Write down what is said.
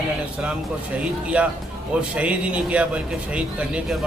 अलैहिस्सलाम को शहीद किया और शहीद ही नहीं किया बल्कि शहीद करने के बाद।